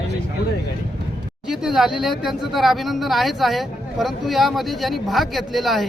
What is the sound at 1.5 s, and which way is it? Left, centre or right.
Speech, centre.